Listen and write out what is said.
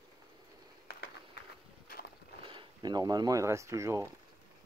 Mais normalement, il reste toujours.